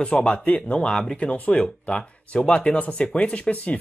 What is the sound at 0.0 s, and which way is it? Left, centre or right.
Speech, left.